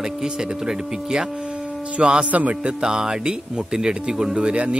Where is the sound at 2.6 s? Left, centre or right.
Centre.